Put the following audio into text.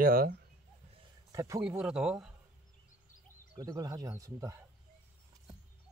태풍이 불어도 끄덕을 하지 않습니다.